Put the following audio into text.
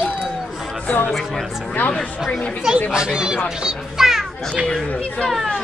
So now they're screaming because they want to talk. Cheese pizza.